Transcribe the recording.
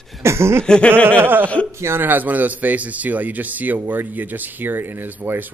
Keanu has one of those faces too. Like you just see a word, you just hear it in his voice.